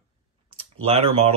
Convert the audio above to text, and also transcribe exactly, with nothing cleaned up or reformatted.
Ladder model.